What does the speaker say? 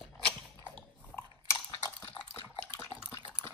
(no speech)